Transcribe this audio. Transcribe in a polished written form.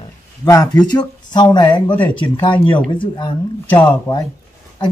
Và phía trước sau này anh có thể triển khai nhiều cái dự án chờ của anh. Anh.